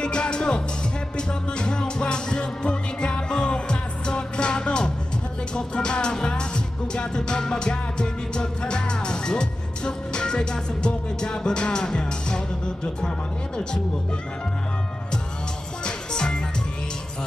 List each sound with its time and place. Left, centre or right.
0.0 s music: left
15.8 s music: centre